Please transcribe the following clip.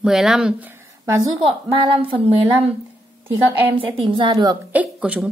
15. Và rút gọn 35 phần 15 thì các em sẽ tìm ra được x của chúng.